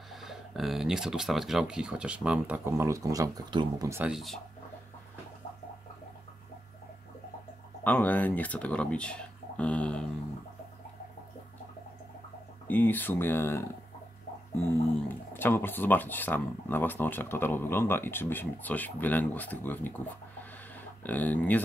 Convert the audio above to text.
Nie chcę tu wstawiać grzałki, chociaż mam taką malutką grzałkę, którą mógłbym wsadzić. Ale nie chcę tego robić. I w sumie chciałbym po prostu zobaczyć sam na własne oczy, jak to tarło wygląda i czy by się coś wylęgło z tych bojowników. Nie.